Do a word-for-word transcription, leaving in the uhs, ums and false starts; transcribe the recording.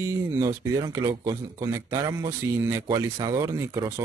Nos pidieron que lo conectáramos sin ecualizador ni crossover.